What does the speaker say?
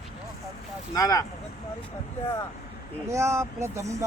ના ના. મગજમારી કરી લે. અરે આ પેલા જમીન.